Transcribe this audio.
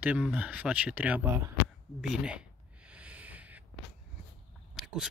Putem face treaba bine. Cu